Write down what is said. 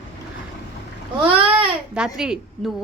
ఓయ్. దాత్రి నువ్వు.